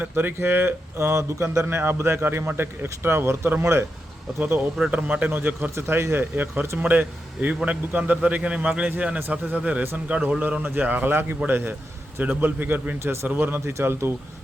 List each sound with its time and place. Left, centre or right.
0.0 s speech: right
1.6 s speech: right
4.9 s a man's voice: right
5.3 s speech: right
5.7 s speech: right
6.3 s a man's voice: right
13.7 s speech: right